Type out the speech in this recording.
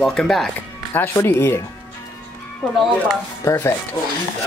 Welcome back. Ash, what are you eating? Granola bar. Perfect.